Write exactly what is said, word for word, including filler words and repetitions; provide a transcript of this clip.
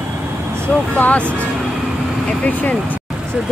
So fast, efficient. So.